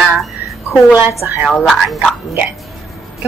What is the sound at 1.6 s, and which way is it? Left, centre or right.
Speech, centre.